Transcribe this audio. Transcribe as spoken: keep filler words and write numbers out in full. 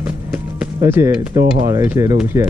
而且多滑了一些路线。